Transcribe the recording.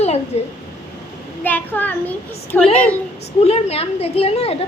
লাগছে। দেখো আমি স্কুলের ম্যাম দেখলে না এটা।